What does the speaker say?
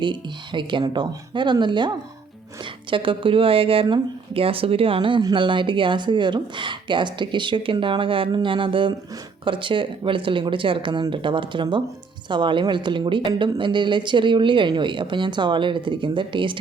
വെക്കാൻ കേട്ടോ. വേറെ ഒന്നുമില്ല, ചക്കക്കുരു ആയ കാരണം ഗ്യാസ് കുരുവാണ്, നന്നായിട്ട് ഗ്യാസ് കയറും. ഗ്യാസ്ട്രിക് ഇഷ്യൂ ഒക്കെ ഉണ്ടാവണ കാരണം ഞാനത് കുറച്ച് വെളുത്തുള്ളിയും കൂടി ചേർക്കുന്നുണ്ട് കേട്ടോ. വറുത്തിടുമ്പോൾ സവാളയും വെളുത്തുള്ളിയും കൂടി രണ്ടും എന്റെ കയ്യിലെ ചെറിയ ഉള്ളി കഴിഞ്ഞു പോയി. അപ്പോൾ ഞാൻ സവാള എടുത്തിരിക്കുന്നത്. ടേസ്റ്റ്.